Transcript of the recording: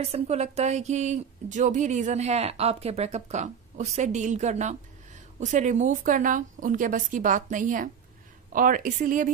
Person को लगता है कि जो भी रीजन है आपके ब्रेकअप का, उससे डील करना, उसे रिमूव करना उनके बस की बात नहीं है और इसीलिए भी।